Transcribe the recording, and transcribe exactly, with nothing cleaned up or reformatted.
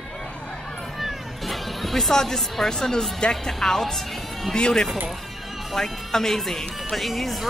We saw this person who's decked out beautiful, like amazing, but he's